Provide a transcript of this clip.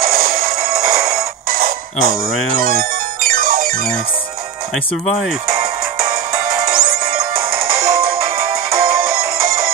Oh, really? Nice. I survived!